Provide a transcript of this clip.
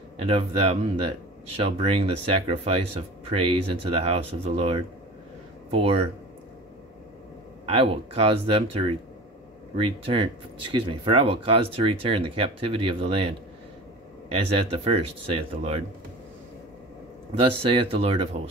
and of them that shall bring the sacrifice of praise into the house of the Lord. For I will cause them to return, for I will cause to return the captivity of the land, as at the first, saith the Lord. Thus saith the Lord of hosts.